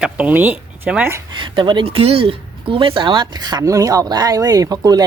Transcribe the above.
กับตรงนี้ใช่ไหมแต่ประเด็นคือกูไม่สามารถขันตรงนี้ออกได้เว้ยเพราะกูแรง